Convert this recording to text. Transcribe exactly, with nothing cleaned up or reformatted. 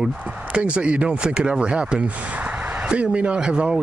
Things that you don't think could ever happen may or may not have always.